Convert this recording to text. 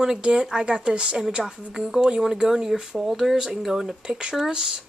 I got this image off of Google. You want to go into your folders and go into pictures.